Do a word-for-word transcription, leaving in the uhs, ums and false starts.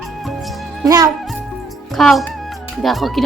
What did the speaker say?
নাও খাও, দেখো কি।